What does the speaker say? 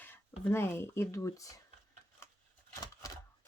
В неї йдуть.